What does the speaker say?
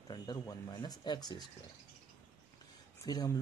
Under 1 minus x square. फिर हम।